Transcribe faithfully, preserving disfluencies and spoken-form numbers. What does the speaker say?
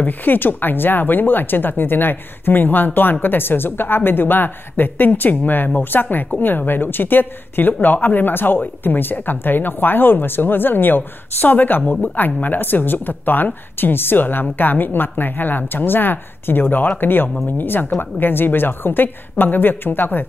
Vì khi chụp ảnh ra với những bức ảnh chân thật như thế này thì mình hoàn toàn có thể sử dụng các app bên thứ ba để tinh chỉnh về màu sắc này cũng như là về độ chi tiết, thì lúc đó up lên mạng xã hội thì mình sẽ cảm thấy nó khoái hơn và sướng hơn rất là nhiều so với cả một bức ảnh mà đã sử dụng thuật toán chỉnh sửa làm cà mịn mặt này hay làm trắng da. Thì điều đó là cái điều mà mình nghĩ rằng các bạn Gen Z bây giờ không thích, bằng cái việc chúng ta có thể.